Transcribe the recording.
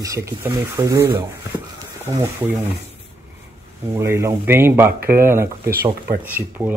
Esse aqui também foi leilão. Como foi um leilão bem bacana, com o pessoal que participou.